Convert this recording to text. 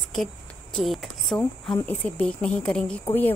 Biscuit cake. सो हम इसे bake नहीं करेंगे, कोई।